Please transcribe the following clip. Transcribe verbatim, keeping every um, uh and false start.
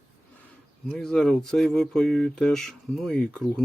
Ну і зараз оцей випаюю теж. Ну і круг.